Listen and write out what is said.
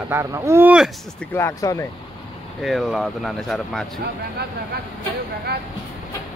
Tarno. Wes diklakson e. Elo tenan wis arep maju. Berangkat, berangkat, ayo berangkat.